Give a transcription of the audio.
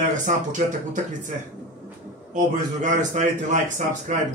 Evo ga sam početak utakmice. Obavezno, drugari, stavite like, subscribe.